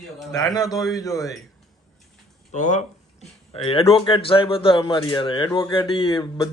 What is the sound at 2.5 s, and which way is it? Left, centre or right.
A man's voice, left.